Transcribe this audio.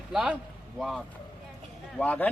वाघ. वाघाने.